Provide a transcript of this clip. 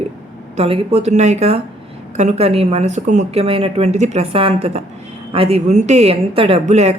తొలగిపోతున్నాయిగా. కనుక నీ మనసుకు ముఖ్యమైనటువంటిది ప్రశాంతత. అది ఉంటే ఎంత డబ్బు లేక.